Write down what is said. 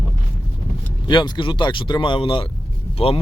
Я вам скажу так, що тримає вона.